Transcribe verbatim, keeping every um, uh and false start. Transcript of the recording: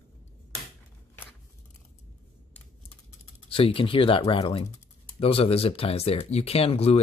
So you can hear that rattling. Those are the zip ties there. You can glue it.